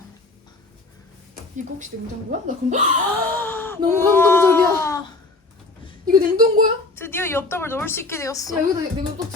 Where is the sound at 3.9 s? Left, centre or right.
Centre.